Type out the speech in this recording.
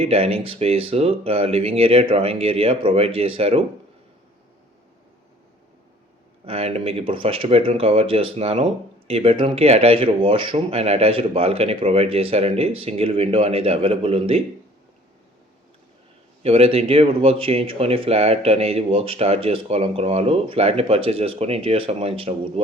Dining space, living area, drawing area provide చేశారు. And మీకు ఇప్పుడు first bedroom cover చేస్తున్నాను. ఈ బెడ్రూమ్కి attached washroom and attached balcony provide చేశారండి. సింగిల్ విండో అనేది అవైలబుల్ ఉంది. ఎవరైతే interior wood work చేయించుకొని ఫ్లాట్ అనేది వర్క్ స్టార్ట్ చేసుకోవాలనుకున్న వాళ్ళు ఫ్లాట్ని పర్చేస్ చేసుకొని ఇంటీరియర్ సంబంధించిన వుడ్.